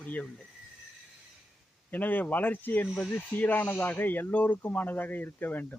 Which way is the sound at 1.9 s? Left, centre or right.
Left.